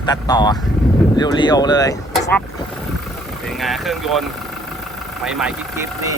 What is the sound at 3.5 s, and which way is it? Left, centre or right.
Speech, centre.